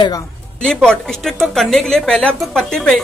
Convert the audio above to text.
Lollipop इस trick को करने के लिए पहले आपको पत्ते पे।